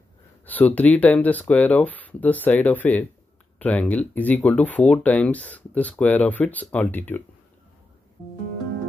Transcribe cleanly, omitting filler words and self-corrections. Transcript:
So 3 times the square of the side of a triangle is equal to 4 times the square of its altitude.